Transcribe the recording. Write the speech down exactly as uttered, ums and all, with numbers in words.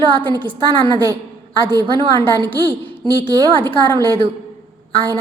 అతనికిస్తానన్నదే. అది ఇవ్వను అనడానికి నీకేం అధికారం లేదు. ఆయన.